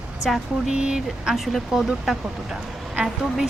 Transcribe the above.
চাকুরির আসলে কদরটা কতটা। এত বেশি।